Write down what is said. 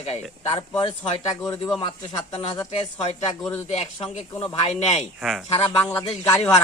তারপরে 6টা গরু দিব মাত্র 57,000 টাকায়। 6টা গরু যদি একসঙ্গে কোনো ভাই নেয়, সারা বাংলাদেশ গাড়ি ভাড়া।